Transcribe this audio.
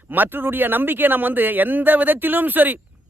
மற்றவருடைய நம்பிக்கையை நம்ம வந்து எந்த விதத்திலும் சரி.